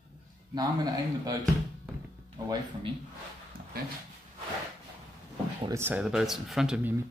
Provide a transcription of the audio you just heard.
Now I'm going to aim the boat away from me, okay? Or let's say the boat's in front of me.